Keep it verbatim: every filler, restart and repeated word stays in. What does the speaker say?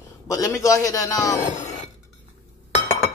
But let me go ahead and um.